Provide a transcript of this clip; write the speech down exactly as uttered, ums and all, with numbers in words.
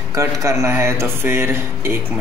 Cut करना है। तो फिर एक मिनट।